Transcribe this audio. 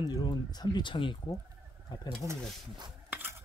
이런 삼지창이 있고 앞에는 호미가 있습니다.